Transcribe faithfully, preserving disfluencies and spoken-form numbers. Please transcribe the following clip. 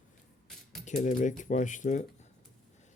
Kelebek başlı.